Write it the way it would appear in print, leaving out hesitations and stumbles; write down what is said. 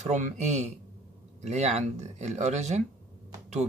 From A اللي هي عند ال origin. To.